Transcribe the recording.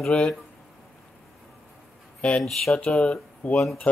And shutter 1/3.